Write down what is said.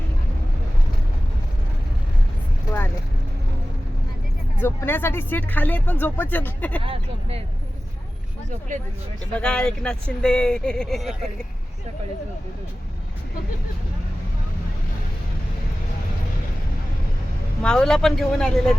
आले. झोपण्यासाठी सीट खाली आहेत पण झोपच येत नाही. झोपले. बघा एकनाथ शिंदे. माऊला पण घेऊन आलेले.